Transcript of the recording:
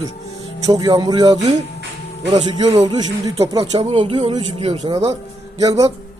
Çok yağmur yağdı. Orası göl oldu. Şimdi toprak çamur oldu. Onun için diyorum sana bak. Gel bak.